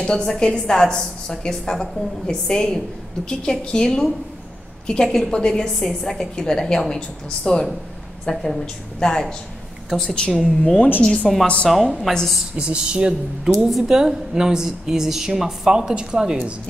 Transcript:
Todos aqueles dados, só que eu ficava com um receio do que aquilo poderia ser. Será que aquilo era realmente um transtorno? Será que era uma dificuldade? Então você tinha um monte de informação, mas existia dúvida, não existia uma falta de clareza.